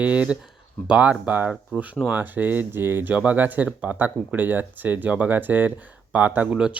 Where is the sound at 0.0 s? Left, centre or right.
Centre.